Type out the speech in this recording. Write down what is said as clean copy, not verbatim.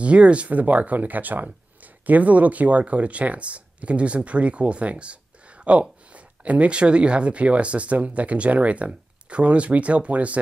Years for the barcode to catch on. Give the little QR code a chance. You can do some pretty cool things. Oh, and make sure that you have the POS system that can generate them. Coronis retail point of